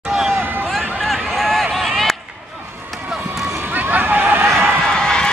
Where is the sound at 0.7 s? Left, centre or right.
Centre.